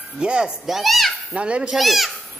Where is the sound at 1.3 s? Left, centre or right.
Right.